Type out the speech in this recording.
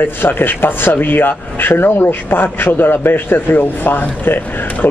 Che spazza via, se non lo spaccio della bestia trionfante.